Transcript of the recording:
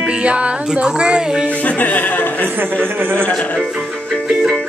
Beyond the grave.